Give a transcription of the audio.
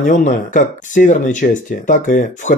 Как в северной части, так и в